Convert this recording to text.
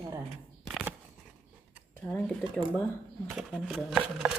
Sekarang kita coba masukkan ke dalam sini.